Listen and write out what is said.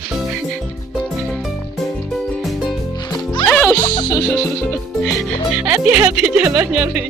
Hati-hati jalannya, Li.